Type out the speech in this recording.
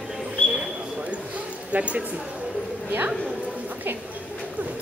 Okay. Bleib sitzen. Ja? Okay. Gut.